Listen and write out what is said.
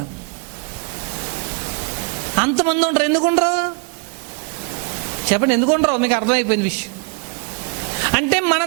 అంతమంది ఉండరు. ఎందుకు ఉండరు చెప్పండి? ఎందుకు ఉండరు? మీకు అర్థమైపోయింది విషయం. అంటే మన